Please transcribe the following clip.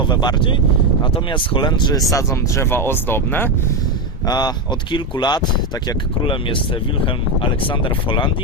Bardziej. Natomiast Holendrzy sadzą drzewa ozdobne. A od kilku lat, tak jak królem jest Wilhelm Aleksander w Holandii,